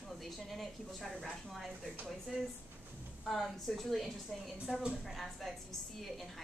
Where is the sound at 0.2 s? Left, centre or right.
Centre.